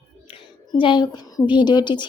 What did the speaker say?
যাই হোক, ভিডিওটি।